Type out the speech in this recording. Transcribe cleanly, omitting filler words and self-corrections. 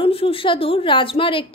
সুস্বাদু রাজমার।